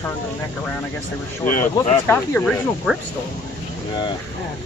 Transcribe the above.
Turned the neck around. I guess they were short. Yeah, but look, it's got the original grip still on it. Yeah. Yeah.